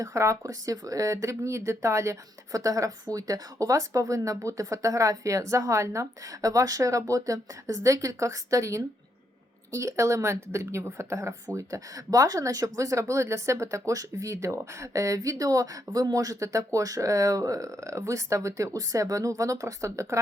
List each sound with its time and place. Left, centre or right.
0.0 s a woman's voice: right